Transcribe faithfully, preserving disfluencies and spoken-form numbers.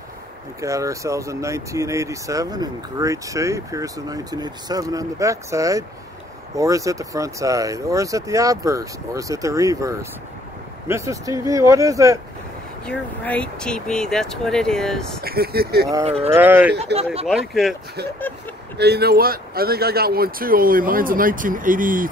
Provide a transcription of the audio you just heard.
We got ourselves in nineteen eighty-seven in great shape. Here's the nineteen eighty-seven on the back side. Or is it the front side? Or is it the obverse? Or is it the reverse? Missus T V, what is it? You're right, T B. That's what it is. All right. I like it. Hey, you know what? I think I got one too, only mine's a nineteen eighty.